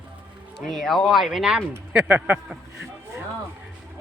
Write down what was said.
นี่เอาอ้อยไปนำ